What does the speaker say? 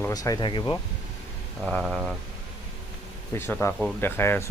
চাই থাকিব, পিছত আকৌ দেখাই আছোঁ।